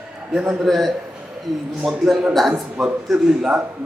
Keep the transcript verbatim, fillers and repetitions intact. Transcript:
ಏನಂದರೆ, ಈಗ ಮೊದಲೆಲ್ಲ ಡ್ಯಾನ್ಸ್ ಬರ್ತಿರ್ಲಿಲ್ಲ.